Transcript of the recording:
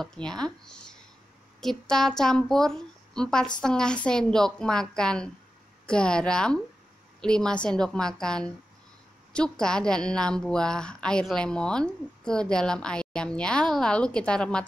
Kita campur 4,5 sendok makan garam, 5 sendok makan cuka, dan 6 buah air lemon ke dalam ayamnya. Lalu kita remat.